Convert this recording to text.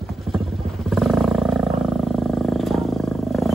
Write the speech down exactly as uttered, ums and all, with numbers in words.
(no speech)